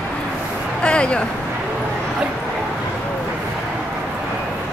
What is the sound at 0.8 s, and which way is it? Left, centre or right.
Speech, centre.